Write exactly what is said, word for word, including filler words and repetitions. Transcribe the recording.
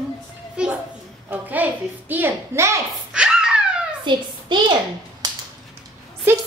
Fifteen. Okay, fifteen. Next. Ah! Sixteen.